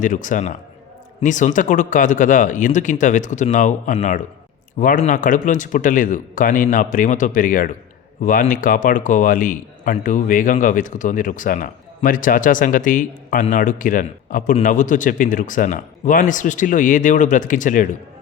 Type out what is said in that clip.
రుక్సానా. నీ సొంత కొడుకు కాదు కదా, ఎందుకింత వెతుకుతున్నావు అన్నాడు. వాడు నా కడుపులోంచి పుట్టలేదు, కానీ నా ప్రేమతో పెరిగాడు. వాణ్ణి కాపాడుకోవాలి అంటూ వేగంగా వెతుకుతోంది రుక్సానా. మరి చాచా సంగతి అన్నాడు కిరణ్. అప్పుడు నవ్వుతూ చెప్పింది రుక్సానా, వాని సృష్టిలో ఏ దేవుడు బ్రతికించలేడు.